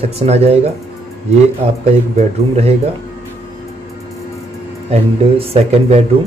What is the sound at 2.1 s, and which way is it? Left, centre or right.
Speech, right.